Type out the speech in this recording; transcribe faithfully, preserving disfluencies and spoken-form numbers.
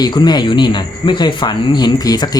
คุณแม่อยู่นี่นะไม่เคยฝันเห็นผีสักที